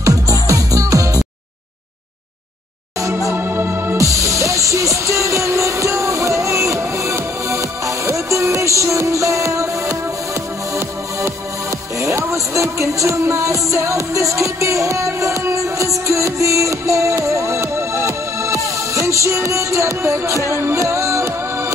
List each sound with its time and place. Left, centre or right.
0.0 s music: right
3.0 s music: right
3.3 s music: right
4.0 s music: right
12.0 s music: right